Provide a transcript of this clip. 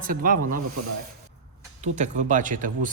22 вона випадає. Тут, як ви бачите, вус.